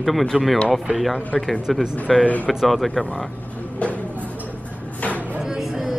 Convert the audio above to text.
根本就没有要飞呀，他可能真的是在不知道在干嘛。就是。